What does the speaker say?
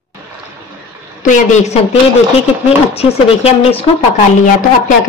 तो ये देख सकते हैं, देखिए कितनी अच्छे से देखिए हमने इसको पका लिया। तो अब क्या